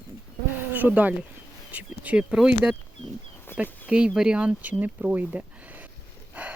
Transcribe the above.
Що далі? Чи пройде такий варіант, чи не пройде.